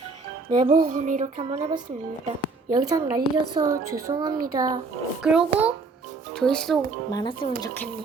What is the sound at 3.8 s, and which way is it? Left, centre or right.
Speech, right.